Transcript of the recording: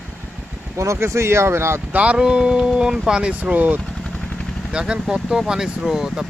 কোনো কিছু ইয়ে হবে না। দারুণ পানি স্রোত, দেখেন কত পানি স্রোত।